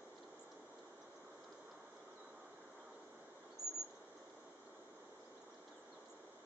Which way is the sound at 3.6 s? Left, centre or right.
Right.